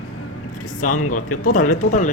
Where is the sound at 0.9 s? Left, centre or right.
Left.